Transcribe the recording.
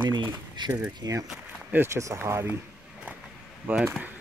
Mini sugar camp. It's just a hobby, but